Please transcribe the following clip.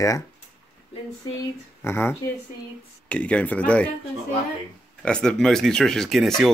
Yeah. Linseed. Chia seeds. Get you going for the day. It's not lacking. That's the most nutritious Guinness you'll